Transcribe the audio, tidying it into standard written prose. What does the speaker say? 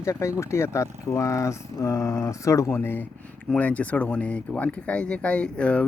ज्या काही गोष्टी येतात किंवा सड होणे, मुळ्यांचे सड होणे किंवा आणखी काही जे काही.